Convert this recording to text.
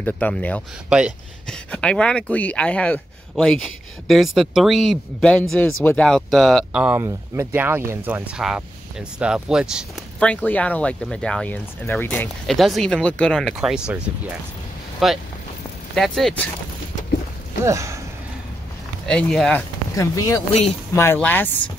The thumbnail, but ironically, I have, like, there's the three Benzes without the medallions on top and stuff, which frankly I don't like the medallions and everything. It doesn't even look good on the Chryslers if you ask me. But that's it. And yeah, conveniently, my last